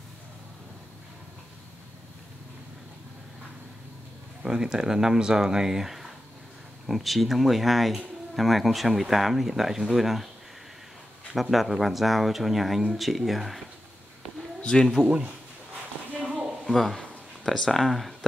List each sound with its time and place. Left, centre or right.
4.4 s speech: centre
11.5 s speech: centre
14.6 s speech: centre
16.6 s speech: centre